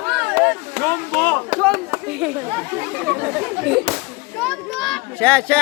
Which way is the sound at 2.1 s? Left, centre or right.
Centre.